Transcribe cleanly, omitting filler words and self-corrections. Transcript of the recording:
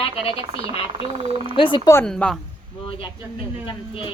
ก็ได้จักสี่หาจุ่ม หรือสิป่นบ่ บ่อยากกินหนึ่งจำเจ